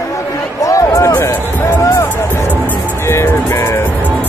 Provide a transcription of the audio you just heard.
Yeah, man.